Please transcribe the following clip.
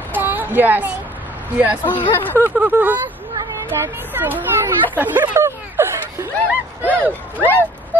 Yes. Yes, we do. That's so.